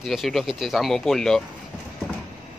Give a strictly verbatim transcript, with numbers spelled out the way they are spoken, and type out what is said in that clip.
Sudah-sudah kita sambung pula.